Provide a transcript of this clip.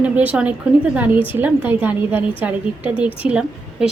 বেশ অনেকক্ষণই তো দাঁড়িয়েছিলাম, তাই দাঁড়িয়ে দাঁড়িয়ে চারিদিকটা দেখছিলাম। বেশ।